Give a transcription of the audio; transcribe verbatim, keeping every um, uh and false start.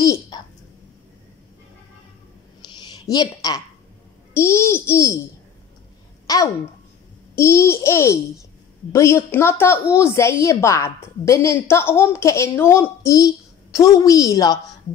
يبقى E E أو E A بيتنطقوا زي بعض، بننطقهم كأنهم E طويلة.